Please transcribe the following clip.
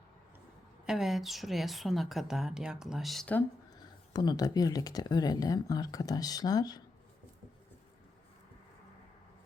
Evet, şuraya sona kadar yaklaştım. Bunu da birlikte örelim arkadaşlar.